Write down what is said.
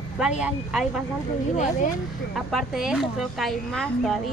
Varias, hay bastantes iglesias. Aparte de eso, creo que hay más todavía.